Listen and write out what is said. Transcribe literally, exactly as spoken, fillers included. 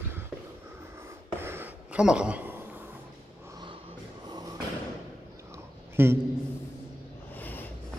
Kamera. Hm.